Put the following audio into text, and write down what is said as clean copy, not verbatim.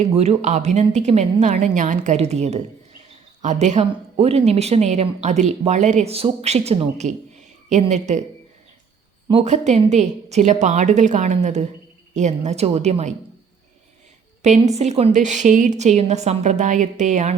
ഗുരു അഭിനന്ദിക്കുമെന്നാണ് ഞാൻ കരുതിയത്. അദ്ദേഹം ഒരു നിമിഷനേരം അതിൽ വളരെ സൂക്ഷിച്ചു നോക്കി. എന്നിട്ട് മുഖത്തെന്തേ ചില പാടുകൾ കാണുന്നത് എന്ന ചോദ്യമായി. പെൻസിൽ കൊണ്ട് ഷെയ്ഡ് ചെയ്യുന്ന സമ്പ്രദായത്തെയാണ്.